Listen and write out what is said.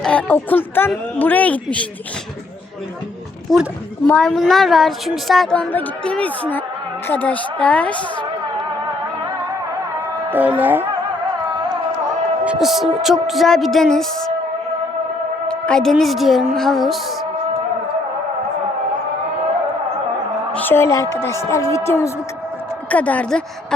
Okuldan buraya gitmiştik. Burada maymunlar var. Çünkü saat 10'da gittiğimiz için arkadaşlar. Böyle. Şurası çok güzel bir deniz. Ay deniz diyorum, havuz. Şöyle arkadaşlar, videomuz bu kadardı.